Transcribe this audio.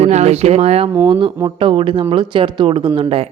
ഇതിനാവശ്യമായ 3 മുട്ട കൂടി നമ്മൾ ചേർത്ത് കൊടുക്കുന്നുണ്ട്.